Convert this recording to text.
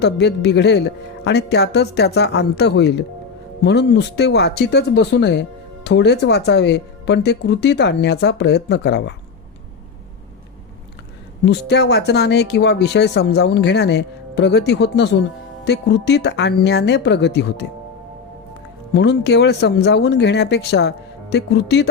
तब्येत बिघडेल आणि त्यातच त्याचा अंत होईल. म्हणून नुसते वाचितच बसू नये, थोडेच वाचावे, पण ते कृतीत आणण्याचा प्रयत्न करावा. नुसत्या वाचनाने किंवा विषय समजावून घेण्याने प्रगती होत नसून ते कृतीत आणण्याने प्रगती होते. म्हणून केवळ समजावून घेण्यापेक्षा ते कृतीत.